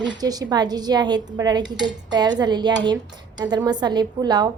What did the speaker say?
अशी भाजी जी आहे बटाट्याची ते तयार झालेली आहे. नंतर मसाले पुलाव.